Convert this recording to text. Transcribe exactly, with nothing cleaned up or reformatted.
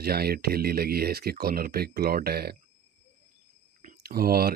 जहाँ ये ठेली लगी है इसके कॉर्नर पे एक प्लॉट है। और।